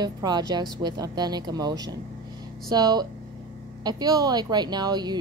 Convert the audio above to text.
Projects with authentic emotion. So I feel like right now